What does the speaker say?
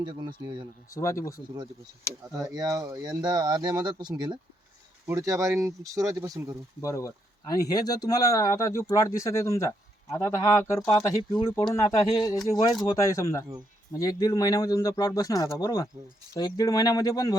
तुमच्याकडूनच नियोजन होतं. सुरुवातीपासून. सुरुवातीपासून. आता या यंदा अर्ध्या मधातपासून केलं, पुढच्या बारी सुरुवातीपासून करू. बरोबर. आणि हे जर तुम्हाला आता जो प्लॉट दिसत आहे तुमचा, आता आता हा करपा, आता हे पिवळी पडून आता हे याचे वयच होत आहे समजा. हो. म्हणजे 1-1.5 महिन्यामध्ये तुमचा प्लॉट बसणार आता, बरोबर? हो. तर 1-1.5 महिन्यामध्ये पण.